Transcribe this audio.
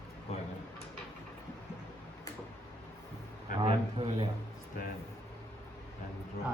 ปล่อยนะ ผ่านเทิร์นแล้ว Stand and draw.